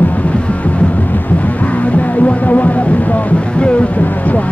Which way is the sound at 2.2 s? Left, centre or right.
Left.